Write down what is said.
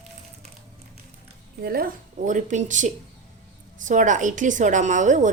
இதில் ஒரு பிஞ்சு சோடா, இட்லி சோடா மாவு.